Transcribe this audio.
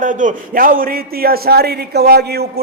ಯಾವ ರೀತಿಯ ಶಾರೀರಿಕವಾಗಿಯೂ ಕೂಡ.